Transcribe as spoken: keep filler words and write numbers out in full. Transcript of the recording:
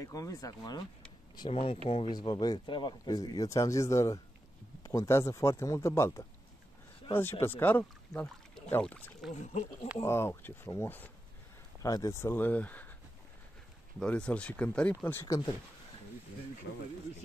Ai convins acum, nu? Ce m-am convins, bă, băi? Eu, eu ți-am zis, dar contează foarte mult de baltă. Lasă și pescarul, dar ia uitați. Wow, ce frumos! Haideți să-l... Doriți să-l și cântărim? Îl și cântărim.